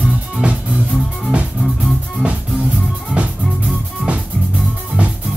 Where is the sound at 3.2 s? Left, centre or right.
Right.